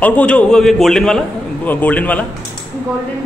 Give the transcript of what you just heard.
और वो जो वो गोल्डन वाला, गोल्डन वाला। गोल्डन।